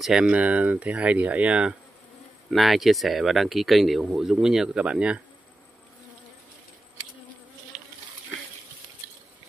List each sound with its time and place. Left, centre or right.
0.0 s speech: centre
2.5 s speech: centre